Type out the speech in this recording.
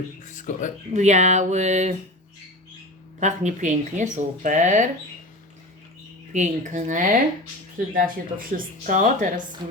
Wszystko. Biały. Pachnie pięknie, super. Piękne. Przyda się to wszystko. Teraz.